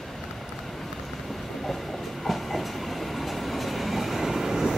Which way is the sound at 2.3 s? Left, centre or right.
Centre.